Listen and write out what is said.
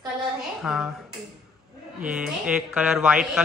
Colour है, हाँ, ये एक कलर वाइट।